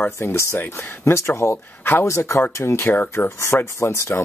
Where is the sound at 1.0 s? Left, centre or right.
Left.